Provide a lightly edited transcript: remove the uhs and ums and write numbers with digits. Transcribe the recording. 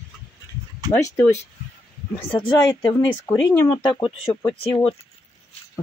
Бачите, ось саджаєте вниз корінням отак от, щоб оці от.